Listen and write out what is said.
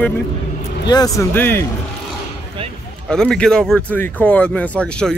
With me? Yes, indeed. All right, let me get over to the cars, man, so I can show you.